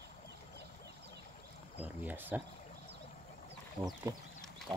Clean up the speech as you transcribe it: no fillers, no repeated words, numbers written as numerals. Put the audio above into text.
Luar biasa. Oke.